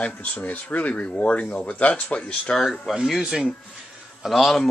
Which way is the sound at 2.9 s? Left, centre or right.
Centre.